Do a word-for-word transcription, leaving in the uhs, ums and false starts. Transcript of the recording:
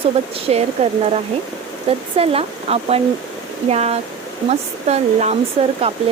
सोबत शेअर करणार आहे. तर चला, आपण या मस्त लांबसर कापले.